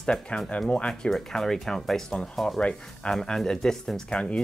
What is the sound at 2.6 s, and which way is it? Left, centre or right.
Speech, left.